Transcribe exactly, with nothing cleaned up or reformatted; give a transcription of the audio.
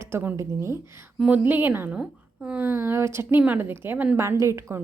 ತೊಗೊಂಡಿದ್ದೀನಿ. ಮೊದಲಿಗೆ ನಾನು ಚಟ್ನಿ ಮಾಡೋದಕ್ಕೆ ಒಂದು ಬಾಣಲೆ ಇಟ್ಕೊಂಡು.